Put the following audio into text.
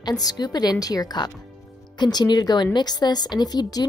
And scoop it into your cup. Continue to go and mix this, and if you do